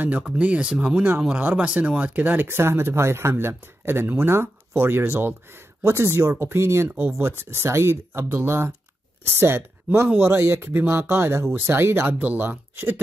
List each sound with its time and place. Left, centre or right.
0.4 s speech: right
12.2 s speech: right